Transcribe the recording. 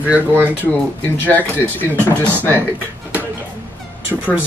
We are going to inject it into the snake to preserve.